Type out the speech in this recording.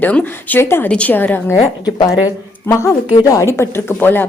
ஸ்வேதா அதிர்ச்சி ஆகிறாங்க. இங்க பாரு, மகாவுக்கு ஏதோ அடிபட்டிருக்கு போல.